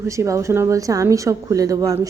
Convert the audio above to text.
খুশি। বাবুসোনা বলছে আমি সব খুলে দেবো, আমি।